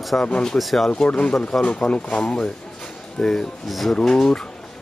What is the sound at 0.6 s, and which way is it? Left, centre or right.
Speech, centre.